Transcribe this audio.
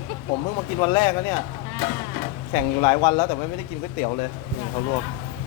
ผมเพิ่งมากินวันแรกแล้วเนี่ย แข่งอยู่หลายวันแล้วแต่ไม่ได้กินก๋วยเตี๋ยวเลยนี่เขาลวก